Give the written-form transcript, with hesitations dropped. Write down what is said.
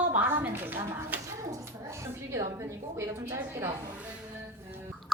말하면 되잖아. 좀 길게 나온 편이고 얘가 좀 짧게 나온.